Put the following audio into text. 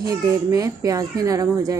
ही देर में प्याज भी नरम हो जाए।